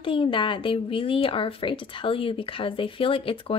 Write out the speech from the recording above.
That they really are afraid to tell you because they feel like it's going